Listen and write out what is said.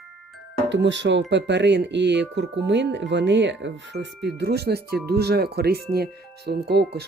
Тому що пеперин і куркумин, вони в співдружності дуже корисні шлунково-кишковому.